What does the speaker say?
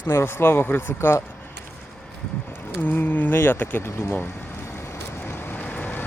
Ярослава Грицака не я таке додумав.